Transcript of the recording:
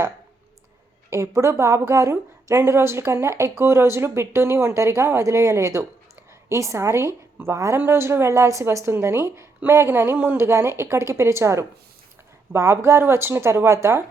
ఎప్పుడూ బాబుగారు 2 రోజుల కన్నా ఎక్కువ రోజులు బిట్టుని ఒంటరిగా వదిలేయలేదు. ఈసారి వారం రోజులు వెళ్లాల్సి వస్తుందని మేఘనని ముందుగానే ఇక్కడికి పిలిచారు. బాబుగారు వచ్చిన తరువాత.